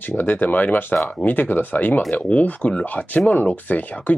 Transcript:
が出てまいりました。見てください。今ね、往復86,100。